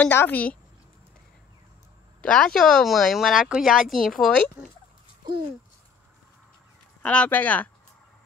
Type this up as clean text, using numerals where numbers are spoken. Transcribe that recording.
Davi. Tu achou, mãe? Um maracujazinho, foi? Olha lá pegar.